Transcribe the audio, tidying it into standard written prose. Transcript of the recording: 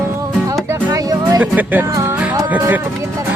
Hawda kayo, oy. Hawda.